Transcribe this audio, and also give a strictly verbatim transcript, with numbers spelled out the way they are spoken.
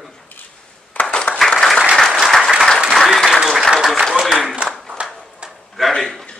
Prije nego što gospodin Gari.